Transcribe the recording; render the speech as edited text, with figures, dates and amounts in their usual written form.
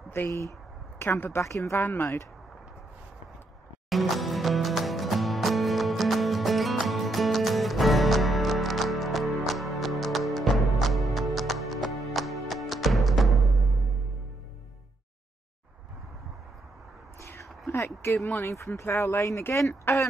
The camper back in van mode. Right, good morning from Plough Lane again.